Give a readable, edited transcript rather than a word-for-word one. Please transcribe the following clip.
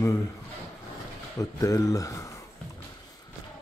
Hôtel.